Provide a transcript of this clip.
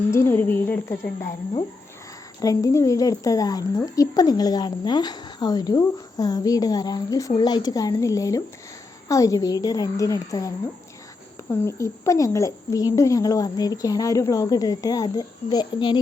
റെൻറ്റിനൊരു വീടെടുത്തിട്ടുണ്ടായിരുന്നു. റെൻറ്റിന് വീടെടുത്തതായിരുന്നു. ഇപ്പം നിങ്ങൾ കാണുന്ന ആ ഒരു വീട് പറയുകയാണെങ്കിൽ ഫുള്ളായിട്ട് കാണുന്നില്ലേലും ആ ഒരു വീട് റെൻറ്റിനെടുത്തതായിരുന്നു. അപ്പം ഇപ്പം ഞങ്ങൾ വീണ്ടും വന്നിരിക്കുകയാണ്. ആ ഒരു വ്ളോഗ് ഇട്ടിട്ട് അത് ഞാൻ.